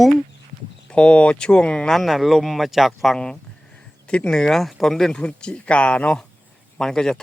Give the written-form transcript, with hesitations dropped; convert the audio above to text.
ง พอช่วงนั้นน่ะลมมาจากฝั่ง ทิศเหนือตอนเดือนพฤศจิกาเนาะ มันก็จะ